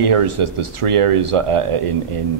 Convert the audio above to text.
Here is that there's three areas in